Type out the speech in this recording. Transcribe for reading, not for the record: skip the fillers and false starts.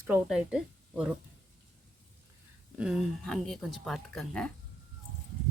Sprout ஆகிட்டு வரும். அங்கேயே கொஞ்சம் பார்த்துக்கோங்க.